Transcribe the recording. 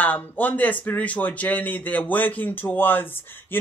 On their spiritual journey. They're working towards,